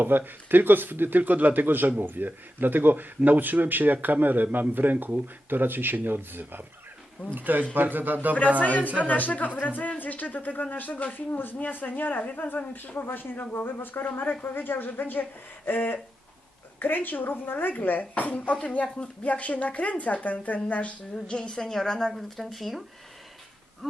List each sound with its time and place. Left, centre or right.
0.0 s speech: right
8.6 s a woman's voice: left
11.3 s a woman's voice: left
21.2 s a woman's voice: left
22.4 s speech: centre